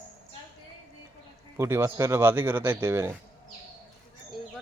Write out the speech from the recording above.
পুঁটি মাছ করে ভাজি করে তাইতে হবে।